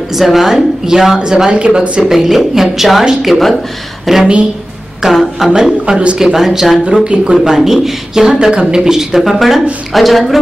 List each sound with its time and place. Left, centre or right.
0.1 s speech: centre; by 2.0 s right
2.0 s a woman's voice: centre
5.9 s speech: right
6.1 s speech: centre
7.1 s speech: right
7.4 s speech: centre